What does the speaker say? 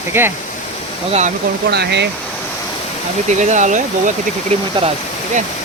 ठीक आहे, बघा आम्ही कोण कोण आहे. आम्ही तिघेजण आलो आहे. बघूया किती खेकडी मिळतात आज. ठीक आहे.